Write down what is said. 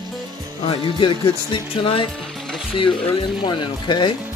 All right, you get a good sleep tonight. We'll see you early in the morning, okay?